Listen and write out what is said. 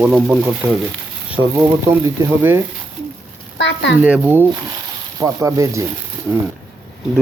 অবলম্বন করতে হবে। সর্বপ্রথম দিতে হবে পাতা, লেবু পাতা ভেজে।